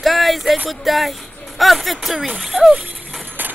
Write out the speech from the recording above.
Guys, I could die. Oh, victory! Oh.